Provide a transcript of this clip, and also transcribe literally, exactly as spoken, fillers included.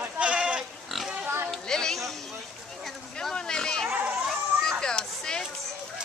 Lily. Come on, Lily. Good girl. Sit.